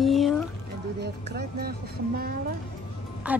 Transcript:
En doe de kruidnagel gemalen.